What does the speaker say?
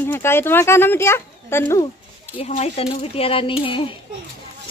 है का तुम्हारा क्या नाम बिटिया? तन्नू। ये हमारी तन्नू बिटिया रानी है।